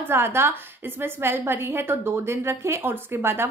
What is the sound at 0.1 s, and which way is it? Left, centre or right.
A woman's voice, right.